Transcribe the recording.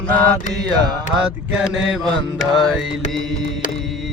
না দিয়া হাত কেনে বান্ধাইলি।